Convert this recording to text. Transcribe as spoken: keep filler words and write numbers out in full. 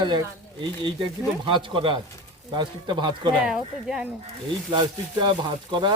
এই এইটা কিন্তু ভাঁজ করা আছে, প্লাস্টিকটা ভাঁজ করা আছে। হ্যাঁ, ও তো জানে। এই প্লাস্টিকটা ভাঁজ করা।